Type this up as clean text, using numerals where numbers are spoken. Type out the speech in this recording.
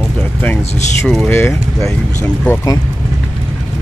That things is true here, that he was in Brooklyn.